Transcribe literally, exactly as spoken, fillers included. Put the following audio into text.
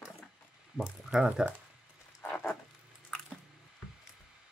Bọc khá cẩn thận.